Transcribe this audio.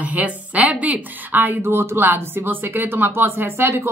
Recebe aí do outro lado. Se você crê, toma posse, recebe.